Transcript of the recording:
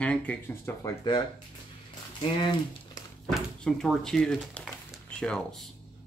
Pancakes and stuff like that. And some tortilla shells.